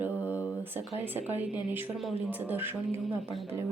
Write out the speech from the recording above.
सकाळी सकाळी ज्ञानेश्वर माऊलींचं दर्शन घेऊन आपण आपल्या.